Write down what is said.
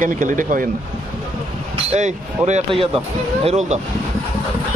Chemical, এটা খাওয়াইয়েন না। এই ওরে একটা ইয়ে দাও, এই রোল দাও।